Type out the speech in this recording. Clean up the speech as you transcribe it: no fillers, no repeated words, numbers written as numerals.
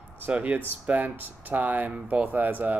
So he had spent time both as a